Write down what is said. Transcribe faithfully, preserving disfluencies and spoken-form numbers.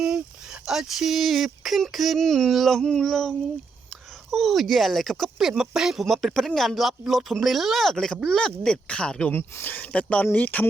อาชีพขึ้นขึ้นลงลง โอ้แย่เลยครับเขาเปลี่ยนมาให้ผมมาเป็นพนักงานรับรถผมเลยเลิกเลยครับ เลิกเด็ดขาดครับผม แต่ตอนนี้ทำ